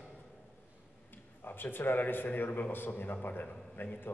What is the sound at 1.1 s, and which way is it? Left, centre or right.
A man's voice, left.